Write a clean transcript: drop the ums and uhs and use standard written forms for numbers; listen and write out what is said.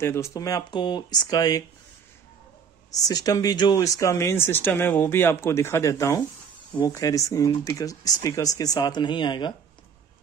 दोस्तों मैं आपको इसका एक सिस्टम भी, जो इसका मेन सिस्टम है वो भी आपको दिखा देता हूँ। वो खैर इस स्पीकर्स के साथ नहीं आएगा।